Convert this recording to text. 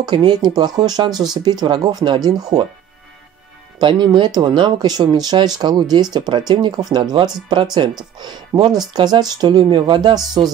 Имеет неплохой шанс усыпить врагов на один ход. Помимо этого, навык еще уменьшает шкалу действия противников на 20%. Можно сказать, что Люмия Вода.